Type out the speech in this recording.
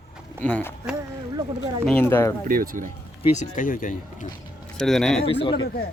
நீங்கள் இந்த இப்படியே வச்சுக்கிறேன். பீஸ் கையை வைக்காதீங்க. சரிதானே? Piece okay.